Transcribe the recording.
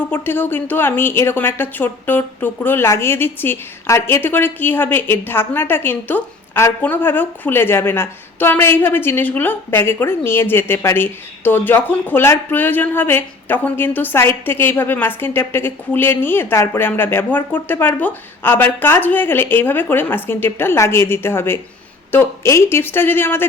উপর থেকেও কিন্তু আমি এরকম একটা ছোট্ট টুকরো লাগিয়ে দিচ্ছি। আর এতে করে কি হবে, এর ঢাকনাটা কিন্তু আর কোনোভাবেও খুলে যাবে না। তো আমরা এইভাবে জিনিসগুলো ব্যাগে করে নিয়ে যেতে পারি। তো যখন খোলার প্রয়োজন হবে তখন কিন্তু সাইড থেকে এইভাবে মাস্কিন ট্যাপটাকে খুলে নিয়ে তারপরে আমরা ব্যবহার করতে পারবো। আবার কাজ হয়ে গেলে এইভাবে করে মাস্কিন টেপটা লাগিয়ে দিতে হবে। তো এই টিপসটা যদি আমাদের